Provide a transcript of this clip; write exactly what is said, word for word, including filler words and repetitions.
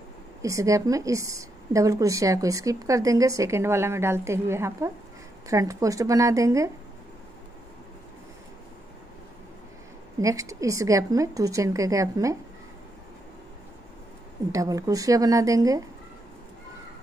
इस गैप में इस डबल क्रोशिया को स्किप कर देंगे, सेकेंड वाला में डालते हुए यहाँ पर फ्रंट पोस्ट बना देंगे। नेक्स्ट इस गैप में टू चेन के गैप में डबल क्रोशिया बना देंगे।